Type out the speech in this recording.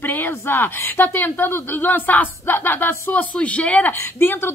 Empresa, está tentando lançar da sua sujeira dentro.